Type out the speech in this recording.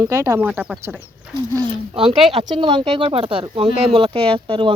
వంకాయ టమాటా పచ్చడి. వంకాయ అచ్చంగా వంకాయ కూడా పడతారు. వంకాయ ములక్కాయ వేస్తారు.